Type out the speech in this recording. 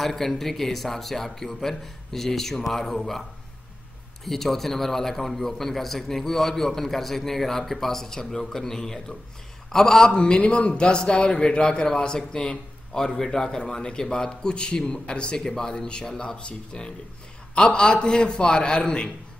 हर country के हिसाब से आपके ऊपर ये शुमार होगा। ये चौथे नंबर वाला अकाउंट भी ओपन कर सकते हैं, कोई और भी ओपन कर सकते हैं अगर आपके पास अच्छा ब्रोकर नहीं है तो। अब आप मिनिमम $10 विड्रा करवा सकते हैं और विड्रा करवाने के बाद कुछ ही अरसे के बाद इंशाल्लाह आप सीख जाएंगे। अब आते हैं फॉर अर्निंग।